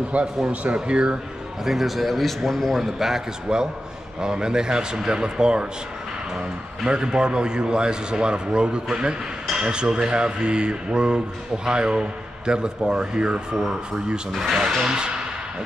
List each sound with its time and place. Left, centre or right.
0.1 s speech: right
0.8 s speech: right
1.6 s a man's voice: centre
2.8 s a man's voice: centre
14.3 s a man's voice: centre
14.9 s speech: right